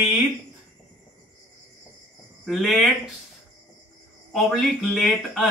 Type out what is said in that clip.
With let's oblique let.